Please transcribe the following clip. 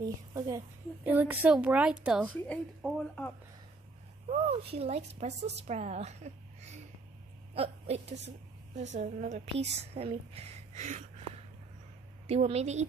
Okay. It looks so bright though. She ate all up. Oh, she likes Brussels sprout. Oh, wait, there's another piece. I mean, do you want me to eat?